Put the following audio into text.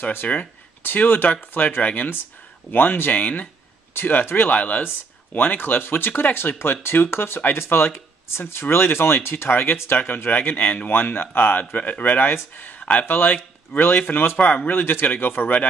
Sorcerer, 2 Darkflare Dragons, 1 Jane, 3 Lilas, 1 Eclipse, which you could actually put 2 Eclipse. I just felt like since really there's only 2 targets, Dark Dragon and 1 Red Eyes, I felt like really for the most part I'm really just gonna go for Red